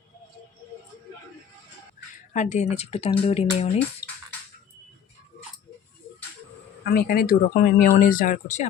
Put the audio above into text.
আর দিয়ে নিচ্ছি একটু তান্দুরি মেয়োনিজ। আমি এখানে দু রকমের মেয়োনিজ ব্যবহার করছি।